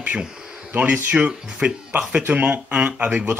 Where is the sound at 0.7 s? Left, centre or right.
Right.